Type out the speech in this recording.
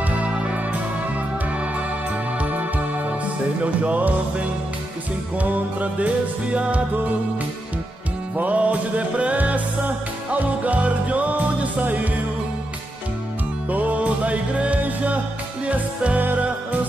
Você, meu jovem, que se encontra desviado, volte depressa ao lugar de onde saiu. Toda a igreja lhe espera.